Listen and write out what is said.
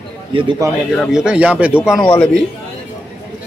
ये दुकान वगैरह भी होते हैं यहाँ पे, दुकानों वाले भी।